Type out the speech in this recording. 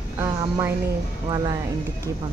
అమ్మాయిని వాళ్ళ ఇంటికి.